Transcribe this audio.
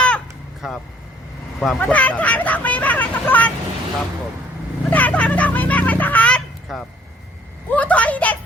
ครับ ความกดดัน ประเทศไทยไม่ต้องมีแม่งเลยตำรวจ ครับผม ประเทศไทยไม่ต้องมีแม่งเลยทหาร ครับ กูตัวอีเด็ก